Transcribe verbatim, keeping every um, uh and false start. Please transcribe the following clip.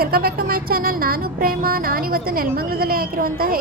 Welcome back to my channel. ನಾನು ಪ್ರೇಮ. ನಾನಿವತ್ತು ನೆಲಮಂಗಲದಲ್ಲಿ ಹಾಕಿರುವಂತಹ.